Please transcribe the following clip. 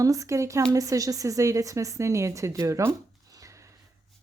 Gereken mesajı size iletmesine niyet ediyorum.